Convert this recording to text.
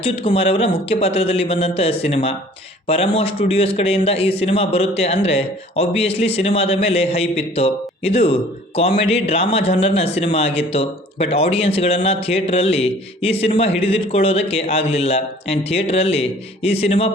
ಅಚ್ಯುತ್ ಕುಮಾರ್ ಅವರ ಮುಖ್ಯ ಪಾತ್ರದಲ್ಲಿ ಬಂದಂಥ ಸಿನಿಮಾ. ಪರಮೋ ಸ್ಟುಡಿಯೋಸ್ ಕಡೆಯಿಂದ ಈ ಸಿನಿಮಾ ಬರುತ್ತೆ ಅಂದರೆ ಆಬ್ವಿಯಸ್ಲಿ ಸಿನಿಮಾದ ಮೇಲೆ ಹೈಪ್ ಇತ್ತು. ಇದು ಕಾಮಿಡಿ ಡ್ರಾಮಾ ಜಾನರ್ನ ಸಿನಿಮಾ ಆಗಿತ್ತು. ಬಟ್ ಆಡಿಯನ್ಸ್ಗಳನ್ನು ಥಿಯೇಟ್ರಲ್ಲಿ ಈ ಸಿನಿಮಾ ಹಿಡಿದಿಟ್ಕೊಳ್ಳೋದಕ್ಕೆ ಆಗಲಿಲ್ಲ. ಆ್ಯಂಡ್ ಥಿಯೇಟ್ರಲ್ಲಿ ಈ ಸಿನಿಮಾ.